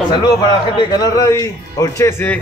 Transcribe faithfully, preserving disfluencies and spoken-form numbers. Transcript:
Saludos para la gente de Canal Radi, Olcese.